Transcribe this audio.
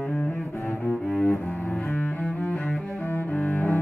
(no speech)